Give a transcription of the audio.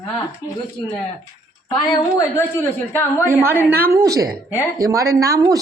હા, ડોશીને પાસે હું હોય, ડોશી ડોશી કામ હોય. એ મારી નામ શું છે? હે? એ મારી નામ શું?